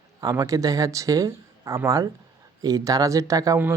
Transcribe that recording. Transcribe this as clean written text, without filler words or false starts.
আমাকে দেখাচ্ছে আমার এই দারাজের টাকা।